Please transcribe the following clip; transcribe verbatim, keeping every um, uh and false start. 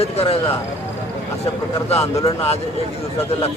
करायचा अशा प्रकारचं आंदोलन आज एक दिवसाचं.